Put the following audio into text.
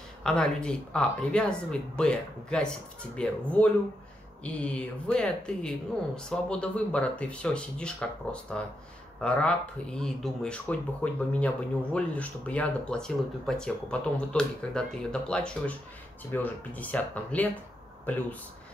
Она людей, а, привязывает, б, гасит в тебе волю, и в, ты, ну, свобода выбора, ты все, сидишь как просто раб и думаешь, хоть бы меня бы не уволили, чтобы я доплатил эту ипотеку. Потом в итоге, когда ты ее доплачиваешь, тебе уже 50 там лет плюс.